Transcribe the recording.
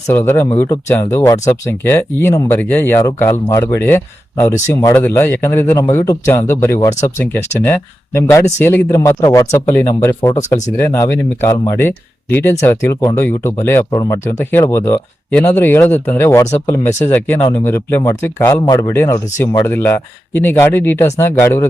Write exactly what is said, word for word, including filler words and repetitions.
Sir, ನಮ್ಮ YouTube ಚಾನಲ್ದು WhatsApp ಸಂಖ್ಯೆ. ಈ ನಂಬರ್ಗೆ ಯಾರು ಕಾಲ್ ಮಾಡಬೇಡಿ, ನಾವು ರಿಸೀವ್ ಮಾಡೋದಿಲ್ಲ. ಯಾಕಂದ್ರೆ ಇದು ನಮ್ಮ ಯೂಟ್ಯೂಬ್ ಚಾನಲ್ದು ಬರೀ ವಾಟ್ಸಪ್ ಸಂಖ್ಯೆ ಅಷ್ಟೇ. ನಿಮ್ಮ ಗಾಡಿ ಸೇಲಿಗಿದ್ರೆ ಮಾತ್ರ ವಾಟ್ಸಪ್ಪಲ್ಲಿ ನಂಬರಿಗೆ ಫೋಟೋಸ್ ಕಳಿಸಿದ್ರೆ ನಾವೇ ನಿಮಗೆ ಕಾಲ್ ಮಾಡಿ ಡೀಟೇಲ್ಸ್ ಎಲ್ಲ ತಿಳ್ಕೊಂಡು ಯೂಟ್ಯೂಬಲ್ಲೇ ಅಪ್ಲೋಡ್ ಮಾಡ್ತೀವಿ ಅಂತ ಹೇಳ್ಬೋದು. ಏನಾದರೂ ಹೇಳೋದಿತ್ತಂದ್ರೆ ವಾಟ್ಸಪ್ಪಲ್ಲಿ ಮೆಸೇಜ್ ಹಾಕಿ, ನಾವು ನಿಮಗೆ ರಿಪ್ಲೈ ಮಾಡ್ತೀವಿ. ಕಾಲ್ ಮಾಡಬೇಡಿ, ನಾವು ರಿಸೀವ್ ಮಾಡೋದಿಲ್ಲ. ಇನ್ನು ಈ ಗಾಡಿ ಡೀಟೇಲ್ಸ್ನ ಗಾಡಿಯವರು.